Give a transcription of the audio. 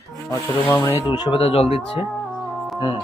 আমার ছোটো মামনি তুলসী পাতা জল দিচ্ছে। হ্যাঁ।